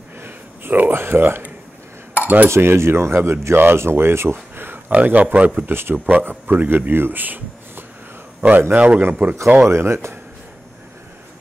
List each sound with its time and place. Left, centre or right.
0.2 s a sound: right
2.1 s cutlery: right
2.5 s speech: right
5.0 s speech: right
5.7 s speech: right
6.0 s a man's voice: right
8.7 s a man's voice: right
9.6 s speech: right